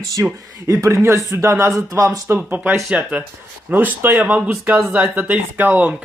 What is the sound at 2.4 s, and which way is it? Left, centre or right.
Speech, right.